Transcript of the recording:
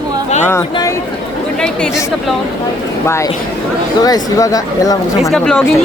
ಹಾಂ. Good night, good night. Tejas का blog. Bye. So guys, ಇವಾಗ ಎಲ್ಲ ಮುಗಿಸ್ಕೊಂಡು इसका ब्लॉगिंग.